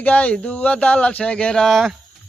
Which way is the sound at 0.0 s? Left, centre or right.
Left.